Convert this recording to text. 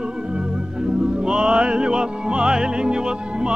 The smile you are smiling, you are smiling.